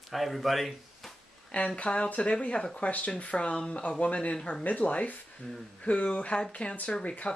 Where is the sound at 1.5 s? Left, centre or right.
Left.